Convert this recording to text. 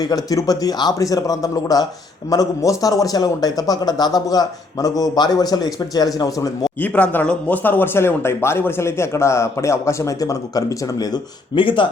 ఇక్కడ తిరుపతి ఆ పరిసర ప్రాంతంలో కూడా మనకు మోస్తారు వర్షాలు ఉంటాయి తప్ప అక్కడ దాదాపుగా మనకు భారీ వర్షాలు ఎక్స్పెక్ట్ చేయాల్సిన అవసరం లేదు. ఈ ప్రాంతాలలో మోస్తారు వర్షాలే ఉంటాయి, భారీ వర్షాలు అయితే అక్కడ పడే అవకాశం అయితే మనకు కనిపించడం లేదు. మిగతా